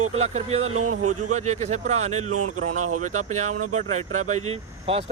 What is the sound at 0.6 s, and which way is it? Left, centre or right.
Speech, right.